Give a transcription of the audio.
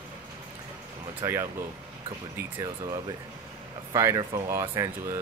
I'm gonna tell y'all a little couple of details of it. A fighter from Los Angeles.